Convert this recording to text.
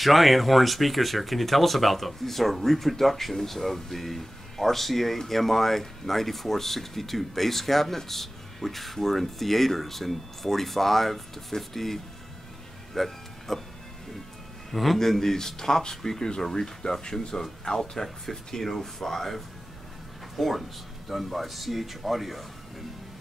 Giant horn speakers here. Can you tell us about them? These are reproductions of the RCA MI 9462 bass cabinets, which were in theaters in 45 to 50, that up. And then these top speakers are reproductions of Altec 1505 horns done by CH Audio in